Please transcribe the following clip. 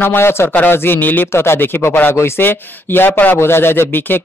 সময়ত চৰকাৰৰ যি নিৰ্লিপ্ততা দেখিব পৰা গৈছে, ইয়াৰ পৰা বুজা যায় যে বিশেষ।